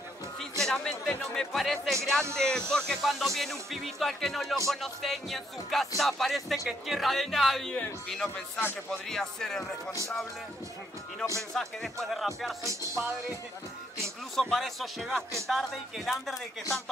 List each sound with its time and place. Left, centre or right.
0.4 s speech: centre
8.5 s speech: left
9.1 s speech: centre
11.5 s speech: centre
12.6 s music: right
14.3 s speech: centre